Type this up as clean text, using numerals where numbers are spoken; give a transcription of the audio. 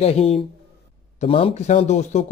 रहीम। तमाम किसान दोस्तों।